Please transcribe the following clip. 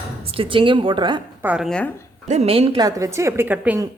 ஸ்டிச்சிங்கும் போடுறேன் பாருங்கள். இது மெயின் கிளாத் வச்சு எப்படி கட்டிங்.